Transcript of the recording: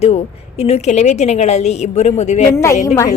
ಇನ್ನು ಕೆಲವೇ ದಿನಗಳಲ್ಲಿ ಇಬ್ಬರು ಮದುವೆ.